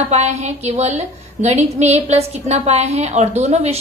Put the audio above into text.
पाए हैं, केवल गणित में A+ कितना पाए हैं और दोनों विषय।